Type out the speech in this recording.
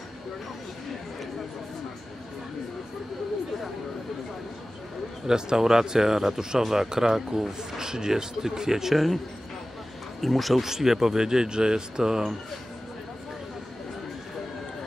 Restauracja Ratuszowa, Kraków, 30 kwiecień. I muszę uczciwie powiedzieć, że jest to